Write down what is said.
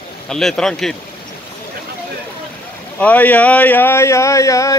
خليه tranquille. هاي هاي هاي هاي هاي.